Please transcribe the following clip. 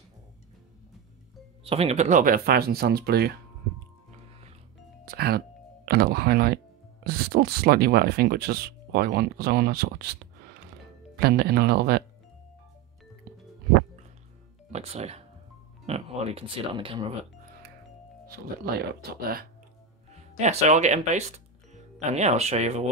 So I think a little bit of Thousand Sons Blue to add a little highlight. It's still slightly wet, I think, which is what I want, because I want to sort of just blend it in a little bit. Like so. Oh, well, you can see that on the camera, but it's a little bit lighter up top there. Yeah, so I'll get him based, and yeah, I'll show you the